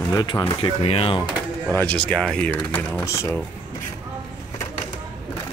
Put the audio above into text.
And they're trying to kick me out, but I just got here, you know, so.